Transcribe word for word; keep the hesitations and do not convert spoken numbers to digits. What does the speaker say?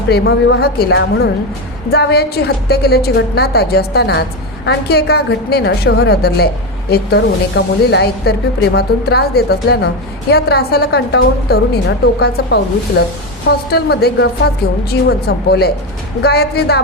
प्रेमविवाह केला म्हणून जावयाची हत्या केल्याची घटना ताजी असतानाच आणखी एका घटनेनं शहर हादरलंय. एक तरुण एका मुलीला एकतर्फी प्रेमातून त्रास देत असल्यानं या त्रासाला कंटाळून तरुणीनं टोकाचं पाऊल उचलत हॉस्टेलमध्ये गळफास घेऊन जीवन संपवलंय. गायत्री दाब.